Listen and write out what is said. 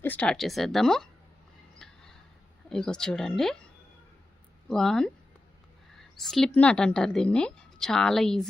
Start చేసేద్దాము. ఇగో చూడండి, 1 slip not అంటారు దీన్ని. చాలా ఈజీ.